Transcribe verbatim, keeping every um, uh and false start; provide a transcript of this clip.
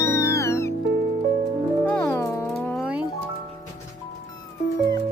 โอ้ย